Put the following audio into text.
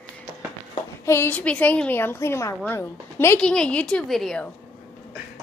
Hey, you should be thanking me. I'm cleaning my room. Making a YouTube video.